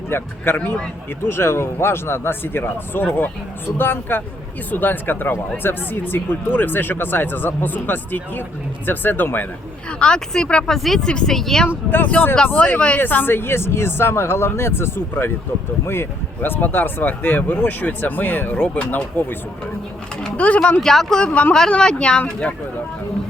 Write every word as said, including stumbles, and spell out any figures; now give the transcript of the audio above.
Для кормів і дуже важна на сидерат. Сорго суданка і суданська трава. Оце всі ці культури, все, що касається за- посухостійких, це все до мене. Акції, пропозиції, все є, Да, все обговорюється. Все є, все є. І саме головне — це супровід. Тобто ми в господарствах, де вирощується, ми робимо науковий супровід. Дуже вам дякую, вам гарного дня. Дякую, да.